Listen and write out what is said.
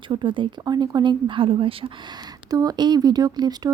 ছোটদেরকে অনেক অনেক ভালোবাসা। তো এই ভিডিও ক্লিপসটাও।